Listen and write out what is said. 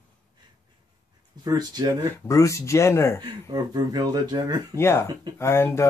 Bruce Jenner. Bruce Jenner. Or Broomhilda Jenner. Yeah, and.